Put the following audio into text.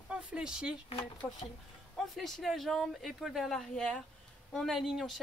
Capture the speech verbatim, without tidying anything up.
On fléchit, je mets le profil. On fléchit la jambe, épaule vers l'arrière. On aligne, on cherche.